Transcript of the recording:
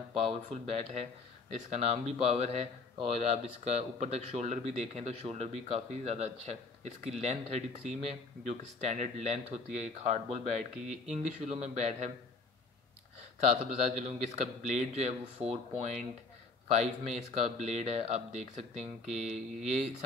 Powerful bat है, इसका नाम भी पावर है। और आप इसका ऊपर तक शोल्डर भी देखें तो शोल्डर भी काफ़ी ज़्यादा अच्छा है। इसकी लेंथ 33 में, जो कि स्टैंडर्ड लेंथ होती है एक hard ball bat की। ये इंग्लिश विलो में बैट है। साथ साथ बता चलूँ कि इसका ब्लेड जो है वो 4.5 में इसका ब्लेड है। आप देख सकते हैं कि ये।